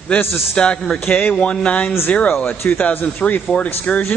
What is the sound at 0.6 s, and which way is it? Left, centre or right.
Speech, centre.